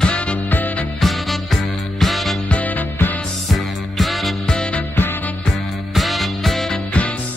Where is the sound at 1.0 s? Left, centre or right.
Centre.